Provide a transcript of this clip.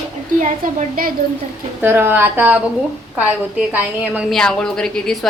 टियाचा birthday आहे 2 तारखेला. तर आता बघू काय होते काय नाही. मग मी आंघोळ वगैरे केली.